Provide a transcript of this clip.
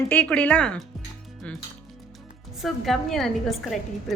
Tea ಕುಡಿಲಾ? So ಗಮ್ಯ ನನಗೋಸ್ಕರ tea.